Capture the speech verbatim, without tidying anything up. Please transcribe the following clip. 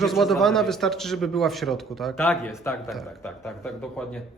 Rozładowana wystarczy, żeby była w środku, tak? Tak jest, tak, tak, tak, tak, tak, tak, dokładnie.